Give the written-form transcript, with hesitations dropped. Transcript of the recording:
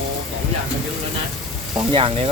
สองอย่างก็เยอะแล้วนะ สองอย่างนี้